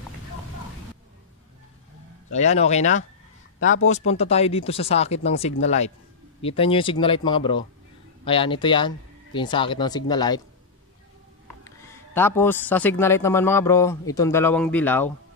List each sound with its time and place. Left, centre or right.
2.3 s a man's voice: centre
11.6 s a man's voice: centre